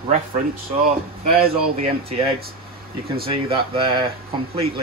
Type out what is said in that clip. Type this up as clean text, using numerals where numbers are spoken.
Reference, so there's all the empty eggs. You can see that they're completely